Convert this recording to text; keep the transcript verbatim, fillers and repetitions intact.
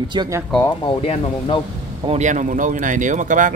Trước nhá, có màu đen và màu nâu, có màu đen và màu nâu như này. Nếu mà các bác.